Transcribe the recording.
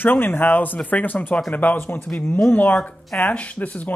Australian house, and the fragrance I'm talking about is going to be Moonlark Ash. This is going